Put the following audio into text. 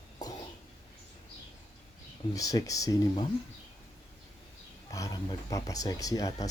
Ang sexy ni ma'am. Parang nagpapasexy ata.